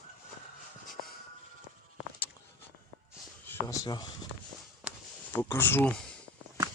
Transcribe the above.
Сейчас я покажу.